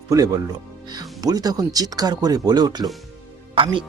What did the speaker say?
খুলে বলল। বুড়ি তখন চিৎকার করে বলে উঠল, আমি